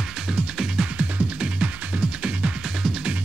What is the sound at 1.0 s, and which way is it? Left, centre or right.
Music, right.